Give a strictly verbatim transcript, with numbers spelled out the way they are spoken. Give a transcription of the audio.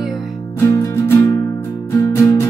Here.